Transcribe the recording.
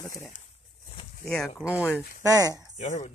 Look at that. They are growing fast.